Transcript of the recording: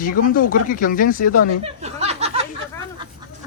지금도 그렇게 경쟁 세다니.